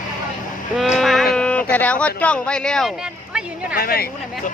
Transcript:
แสดงว่าจ้องไว้แล้ว แม่นมายืนอยู่หน้าเต็นท์หนูน่ะแม่